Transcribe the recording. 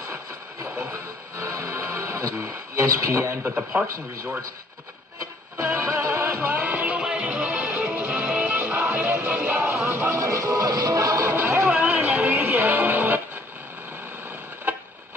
ESPN, but the Parks and Resorts.